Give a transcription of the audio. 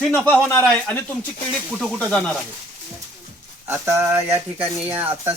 नफा होणार आहे आणि तुमची केळी कुठं कुठं जाणार आहे? आता या ठिकाणी आता.